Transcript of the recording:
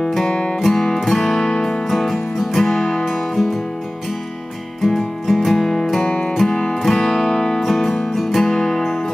(no speech)